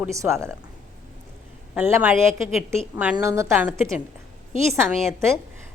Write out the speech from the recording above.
കൂടി സ്വാഗതം. നല്ല മഴയൊക്കെ കിട്ടി മണ്ണൊന്ന് തണുത്തിട്ടുണ്ട്. ഈ സമയത്ത്